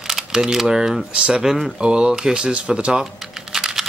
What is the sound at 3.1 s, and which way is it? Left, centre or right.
Typing, centre.